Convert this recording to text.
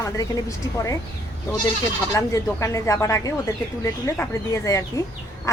আমাদের এখানে বৃষ্টি পড়ে, তো ওদেরকে ভাবলাম যে দোকানে যাবার আগে ওদেরকে তুলে তুলে তারপরে দিয়ে যায় আর কি।